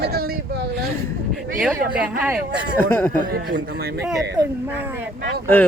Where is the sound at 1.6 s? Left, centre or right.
Centre.